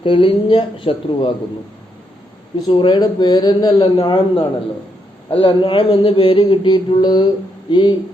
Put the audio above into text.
തെളിഞ്ഞ ശത്രുവാകുന്നു. ഈ സൂറയുടെ പേര് തന്നെ അൽ അൻആം എന്നാണല്ലോ. അൽ അൻആം എന്ന് പേര് കിട്ടിയിട്ടുള്ളത് ഈ